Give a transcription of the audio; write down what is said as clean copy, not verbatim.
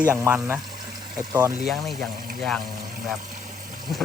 อย่างมันนะ ไอตอนเลี้ยงนี่อย่างแบบ